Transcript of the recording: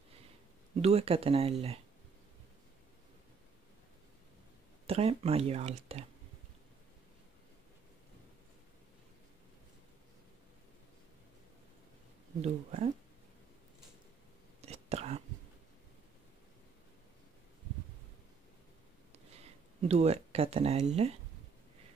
2 catenelle, 3 maglie alte, 2 e 3, 2 catenelle.